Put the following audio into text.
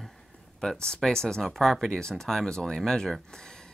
But space has no properties and time is only a measure.